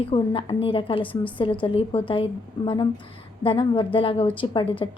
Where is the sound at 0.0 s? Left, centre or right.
Left.